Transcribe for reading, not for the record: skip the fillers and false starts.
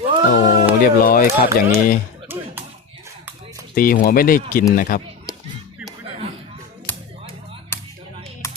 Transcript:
โอ้เรียบร้อยครับอย่างนี้ ตีหัวไม่ได้กินนะครับ